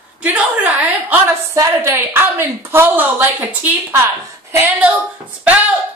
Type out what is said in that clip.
Do you know who I am? On a Saturday, I'm in polo like a teapot. Handle, spout.